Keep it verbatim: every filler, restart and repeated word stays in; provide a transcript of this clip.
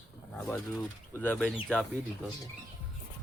અને આ બાજુ પૂજાબાઈની ચા પી લીધો છે.